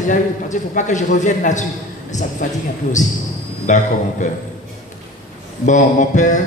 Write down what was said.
Déjà eu, parce qu'il ne faut pas que je revienne là-dessus. Ça me fatigue un peu aussi. D'accord, mon père. Bon, mon père.